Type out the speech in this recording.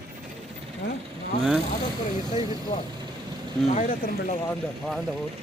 நாதஸ்வர இசை வித்வான் நாகரத்னம் பிள்ளை வாழ்ந்த ஊர்.